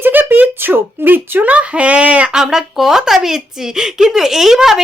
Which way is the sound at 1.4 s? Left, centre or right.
Right.